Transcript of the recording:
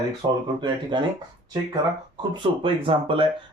Direct solve करतो या ठिकाणी. चेक करा, खूप सोपं एक्झाम्पल आहे.